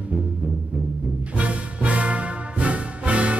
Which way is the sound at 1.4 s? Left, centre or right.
Right.